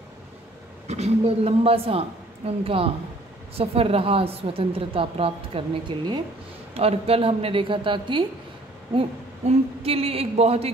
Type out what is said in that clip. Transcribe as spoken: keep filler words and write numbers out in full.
बहुत लंबा सा उनका सफ़र रहा स्वतंत्रता प्राप्त करने के लिए। और कल हमने देखा था कि उनके लिए एक बहुत ही।